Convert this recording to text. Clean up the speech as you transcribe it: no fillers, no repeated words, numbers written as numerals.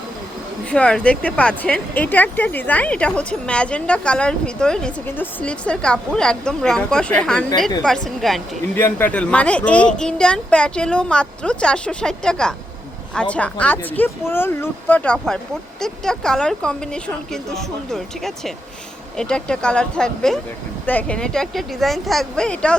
Viewers দেখতে পাচ্ছেন, এটা একটা ডিজাইন, এটা হচ্ছে ম্যাজেন্ডা কালার ভিতরে, নিচে কিন্তু স্লিভসের কাপড়, একদম রং কষের 100% গ্যারান্টি। ইন্ডিয়ান প্যাটেল। মানে এই ইন্ডিয়ান প্যাটেলও মাত্র 460 টাকা। আচ্ছা, আজকে পুরো লুটপাট অফার, প্রত্যেকটা কালার কম্বিনেশন কিন্তু সুন্দর, ঠিক আছে? এটা একটা কালার থাকবে, দেখেন এটা একটা ডিজাইন থাকবে, এটাও।